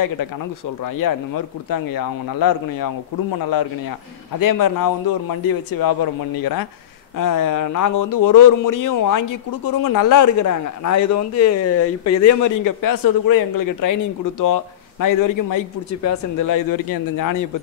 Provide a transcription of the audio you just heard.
கிட்ட கணக்கு சொல்கிறோம், ஐயா இந்த மாதிரி கொடுத்தாங்க ஐயா, அவங்க நல்லா இருக்கணும் ஐயா, அவங்க குடும்பம் நல்லா இருக்கணும் ஐயா. அதே மாதிரி நான் வந்து ஒரு மண்டி வச்சு வியாபாரம் பண்ணிக்கிறேன். நாங்கள் வந்து ஒரு ஒரு முறையும் வாங்கி கொடுக்குறவங்க நல்லா இருக்கிறாங்க. நான் இதை வந்து இப்போ இதே மாதிரி இங்கே பேசுறது கூட எங்களுக்கு ட்ரைனிங் கொடுத்தோம். நான் இது வரைக்கும் மைக் பிடிச்சி பேசுனதில்லை, இது வரைக்கும் இந்த ஞானியை பற்றி.